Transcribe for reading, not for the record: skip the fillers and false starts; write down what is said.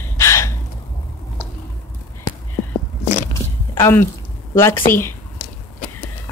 Lexi.